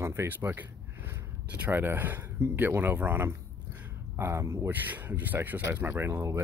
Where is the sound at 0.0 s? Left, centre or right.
Right.